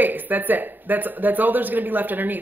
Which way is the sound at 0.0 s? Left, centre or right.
Right.